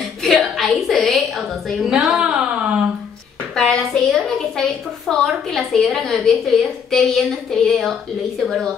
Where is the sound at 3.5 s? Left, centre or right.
Centre.